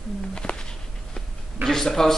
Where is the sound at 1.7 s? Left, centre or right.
Centre.